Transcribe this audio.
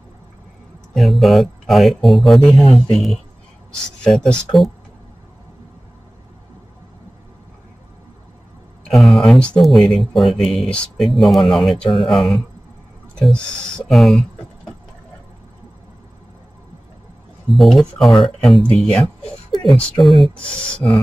Yeah, but I already have the stethoscope. I'm still waiting for the sphygmomanometer, because both are MDF instruments.